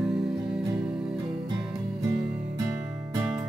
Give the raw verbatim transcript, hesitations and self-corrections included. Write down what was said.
(no speech)